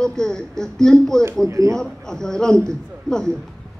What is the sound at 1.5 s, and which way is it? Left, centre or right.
Speech, right.